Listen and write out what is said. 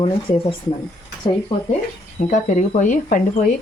చేసేస్తున్నాను. చేయకపోతే ఇంకా పెరిగిపోయి పండిపోయి.